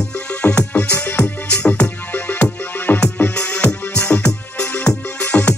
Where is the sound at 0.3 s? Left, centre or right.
Left.